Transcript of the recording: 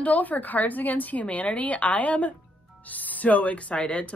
For Cards Against Humanity. I am so excited to